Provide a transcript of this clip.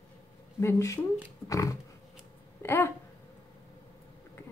Menschen.